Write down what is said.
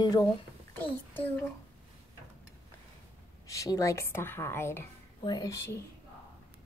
Doodle. Hey, Doodle. She likes to hide. Where is she?